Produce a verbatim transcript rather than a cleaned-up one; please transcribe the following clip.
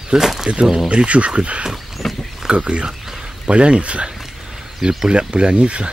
Да? Это вот речушка, как ее, Поляница или поля, Поляница.